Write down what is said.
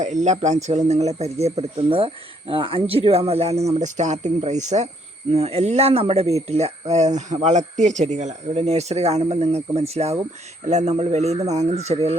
എല്ലാ പ്ലാന്റ്സുകളും നിങ്ങളെ പരിചയപ്പെടുത്തുന്നത്. 5 രൂപ മുതലാണ് നമ്മുടെ സ്റ്റാർട്ടിങ് പ്രൈസ്. എല്ലാം നമ്മുടെ വീട്ടിൽ വളർത്തിയ ചെടികൾ. ഇവിടെ നഴ്സറി കാണുമ്പോൾ നിങ്ങൾക്ക് മനസ്സിലാകും, എല്ലാം നമ്മൾ വെളിയിൽ നിന്ന് വാങ്ങുന്ന ചെടികൾ.